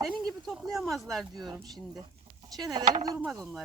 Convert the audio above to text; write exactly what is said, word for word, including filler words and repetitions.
Senin gibi toplayamazlar diyorum şimdi. Çeneleri durmaz onlar.